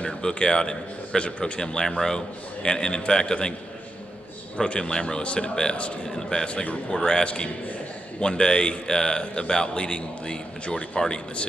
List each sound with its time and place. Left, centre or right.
0.0 s a man's voice: centre
4.6 s a man's voice: left
6.1 s a man's voice: centre
6.5 s a man's voice: left
7.0 s a man's voice: centre